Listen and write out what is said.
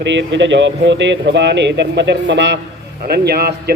శ్రీర్విజయో భూతి ధ్రువాణి ధర్మతిర్మమ అనన్యాశ్చ.